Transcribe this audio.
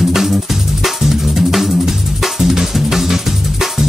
(no speech)